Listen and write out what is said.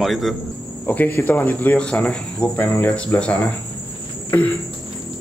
Itu. Oke, kita lanjut dulu ya ke sana. Gue pengen lihat sebelah sana.